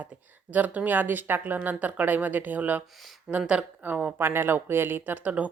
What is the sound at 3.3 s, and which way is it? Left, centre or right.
Speech, centre.